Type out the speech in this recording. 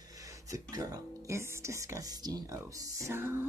The girl is disgusting, oh so.